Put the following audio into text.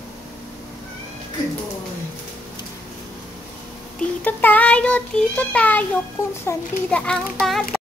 Good boy. Dito tayo, kung saan bida ang bata.